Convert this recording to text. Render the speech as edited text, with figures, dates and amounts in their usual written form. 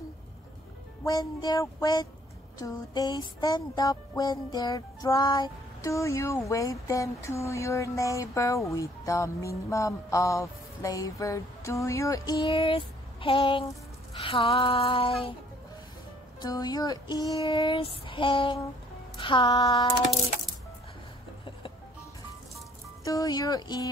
When they're wet, do they stand up when they're dry? Do you wave them to your neighbor with a minimum of flavor? Do your ears hang high? Do your ears hang high? Do your ears